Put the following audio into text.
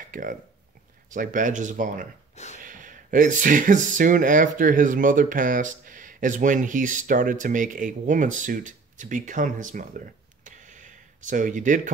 God, it's like badges of honor. It's soon after his mother passed is when he started to make a woman's suit to become his mother. So you did.